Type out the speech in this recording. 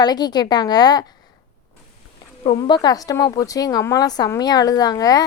விலைக்கு கேட்டாங்க. ரொம்ப கஷ்டமாக போச்சு. எங்கள் அம்மாலாம் செம்மையாக அழுதாங்க.